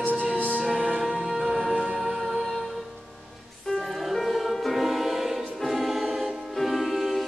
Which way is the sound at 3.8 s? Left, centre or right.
Centre.